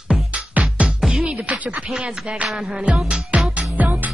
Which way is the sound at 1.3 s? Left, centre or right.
Right.